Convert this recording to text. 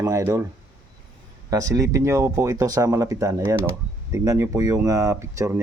Mga idol. Silipin nyo po ito sa malapitan. Ayan oh. Tingnan nyo po yung picture niya.